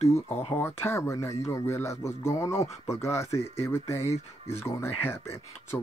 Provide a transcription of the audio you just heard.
through a hard time right now. You don't realize what's going on, but God said everything is going to happen. So